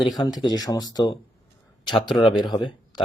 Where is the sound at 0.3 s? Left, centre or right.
Centre.